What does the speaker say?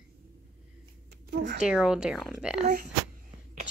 Daryl, Daryl, and Beth.